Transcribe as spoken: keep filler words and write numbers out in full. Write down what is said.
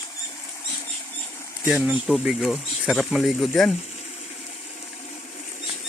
Yan ang tubig oh. Sarap maligo diyan.